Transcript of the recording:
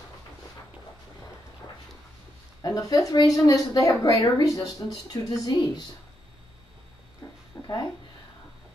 And the fifth reason is that they have greater resistance to disease. Okay?